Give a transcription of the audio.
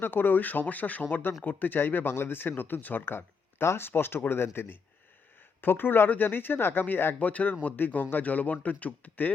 করে ওই সমস্যার সমাধান করতে চাইবে বাংলাদেশের নতুন সরকার, তা স্পষ্ট করে দেন তিনি। ফখরুল আরও জানিয়েছেন, আগামী এক বছরের মধ্যেই গঙ্গা জলবন্টন চুক্তিতে